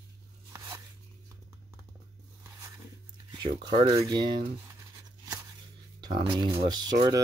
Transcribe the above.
Joe Carter again. Tommy Lasorda.